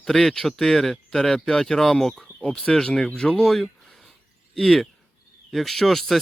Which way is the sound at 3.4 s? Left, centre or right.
Centre.